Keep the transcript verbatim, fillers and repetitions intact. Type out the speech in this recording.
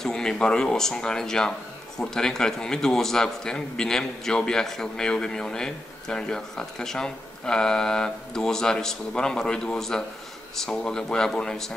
Умумӣ барои осон кардани ҷамъ, хурдтарин карати умумӣ дувоздаҳ гуфтем. Бинем, ҷавоби як хел меёбем ё не. Дар инҷо хат кашам, дувоздаҳро истифода барам барои дувоздаҳ. Савол агар бо як бор нависем.